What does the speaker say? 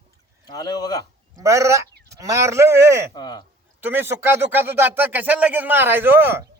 आलं बघा. बर, मारलं वे. हा. तुम्ही सुखा दुखात होता, आता कशाला लगेच मारायचो?